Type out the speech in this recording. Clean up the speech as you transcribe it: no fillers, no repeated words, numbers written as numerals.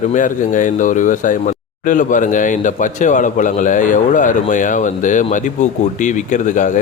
அருமையாக இருக்குங்க இந்த ஒரு விவசாயம். வீடியோவில் பாருங்கள், இந்த பச்சை வாழைப்பழங்களை எவ்வளோ அருமையாக வந்து மதிப்பு கூட்டி விற்கிறதுக்காக.